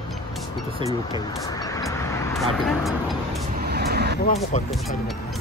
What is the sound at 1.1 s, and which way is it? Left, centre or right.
Vehicle, centre.